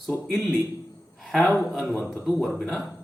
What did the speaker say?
So ಇಲ್ಲಿ have ಅನ್ನುವಂಥದ್ದು ವರ್ಬಿನ.